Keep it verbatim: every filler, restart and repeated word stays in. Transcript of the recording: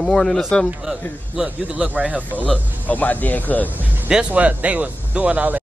Look, Morning or something. look, look, you can look right here for look. Oh, my dear cousin. This what they was doing all that.